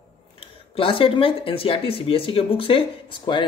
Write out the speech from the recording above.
Class 8 math NCERT CBSE के book से square.